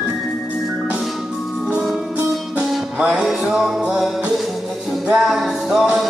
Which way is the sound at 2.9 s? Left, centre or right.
Centre.